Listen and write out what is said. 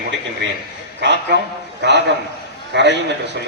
முடிக்கின்றேன். காக்கம் காகம் கரையும் என்று சொல்லி.